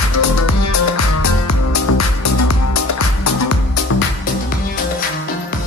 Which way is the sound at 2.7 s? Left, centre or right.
Left.